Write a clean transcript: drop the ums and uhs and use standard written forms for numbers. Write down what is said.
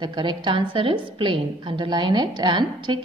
The correct answer is plane. Underline it and tick.